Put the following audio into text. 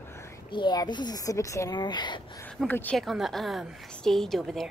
Yeah, this is the Civic Center. I'm gonna go check on the stage over there.